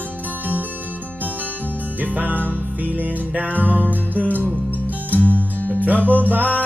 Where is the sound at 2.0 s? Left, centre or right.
Right.